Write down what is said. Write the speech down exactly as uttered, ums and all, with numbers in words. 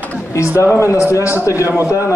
Издаваме настоящата грамота на